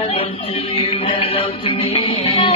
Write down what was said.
Hello to you, hello to me.